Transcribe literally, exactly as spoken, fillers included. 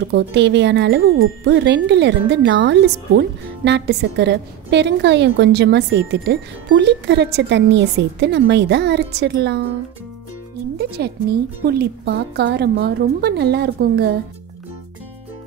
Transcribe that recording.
தேவையான அளவு உப்பு, ரெண்டுலேருந்து நாலு ஸ்பூன் நாட்டு சர்க்கரை, பெருங்காயம் கொஞ்சமாக சேர்த்துட்டு புளி கரைச்ச தண்ணியை சேர்த்து நம்ம இதை அரைச்சிடலாம். இந்த சட்னி புளிப்பாக காரமாக ரொம்ப நல்லா இருக்குங்க.